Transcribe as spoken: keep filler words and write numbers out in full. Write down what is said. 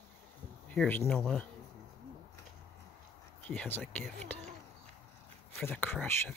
Here's Noah. He has a gift for the crush of